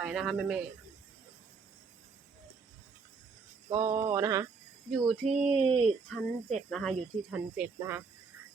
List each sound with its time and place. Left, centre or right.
0.0 s speech: centre
3.7 s mantra: centre
4.9 s speech: centre
5.3 s speech: right
6.1 s speech: centre